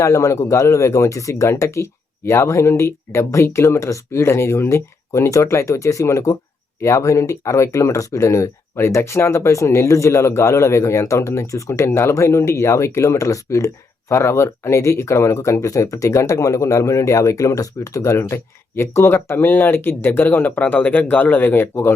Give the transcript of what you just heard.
మనకు గాలుల వేగం వచ్చేసి గంటకి 50 నుండి 70 కిలోమీటర్ల స్పీడ్ అనేది ఉంది. కొన్ని చోట్ల అయితే వచ్చేసి మనకు 50 నుండి 60 కిలోమీటర్ స్పీడ్ అనేది. మరి దక్షిణాంధ్రప్రదేశ్ నెల్లూరు జిల్లాలో గాలుల వేగం ఎంత ఉంటుందని చూసుకుంటే 40 నుండి 50 కిలోమీటర్ల speed per hour అనేది ఇక్కడ మనకు కనిపిస్తుంది. ప్రతి గంటకు మనకు 40 నుండి 50 కిలోమీటర్ల స్పీడ్తో గాలు ఉంటాయి. ఎక్కువగా తమిళనాడుకి దగ్గరగా ఉన్న ప్రాంతాల దగ్గర గాలుల వేగం ఎక్కువగా.